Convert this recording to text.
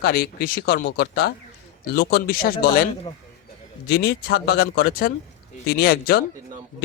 কৃষি কর্মকর্তা লোকন বিশ্বাস বলেন, যিনি ছাদ বাগান করেছেন তিনি একজন।